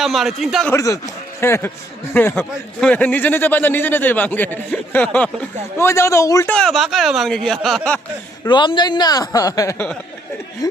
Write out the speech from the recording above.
মারে, চিন্তা করছো, নিজে নিজে পাই না, নিজে নিজে ভাঙে। ওই যাও তো উল্টা বাঁকায় ভাঙে গিয়া রমজান না।